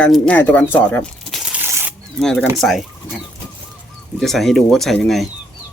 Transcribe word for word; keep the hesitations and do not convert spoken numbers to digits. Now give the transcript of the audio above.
การง่ายต่อการสอดครับ ง่ายต่อการใส่นะครับ เดี๋ยวจะใส่ให้ดูว่าใส่ยังไง